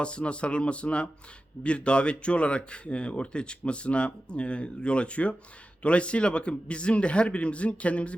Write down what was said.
Sarılmasına, bir davetçi olarak ortaya çıkmasına yol açıyor. Dolayısıyla bakın, bizim de her birimizin kendimizi